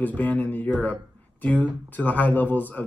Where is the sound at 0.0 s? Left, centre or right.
Left.